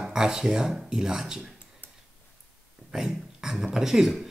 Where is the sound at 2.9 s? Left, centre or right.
Centre.